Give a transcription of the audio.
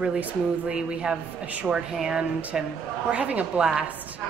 Really smoothly. We have a shorthand and we're having a blast.